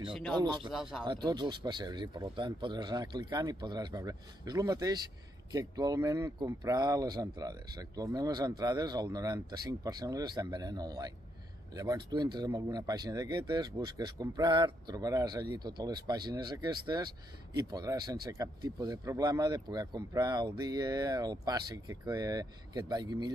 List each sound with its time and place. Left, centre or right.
0.4 s speech: centre
0.7 s speech: centre
1.0 s speech: centre